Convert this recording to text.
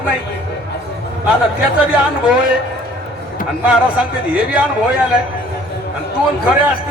नाही. आता त्याचा बी अनुभव आहे आणि महाराज सांगते हे बी अनुभव आलाय आणि दोन खरे असते.